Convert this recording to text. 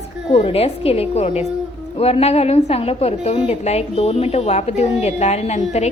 कोरड्याच केले, कोरड्याच. वरणा घालून चांगलं परतवून घेतला, 1-2 मिनटं वाफ देऊन घेतला आणि नंतर एक.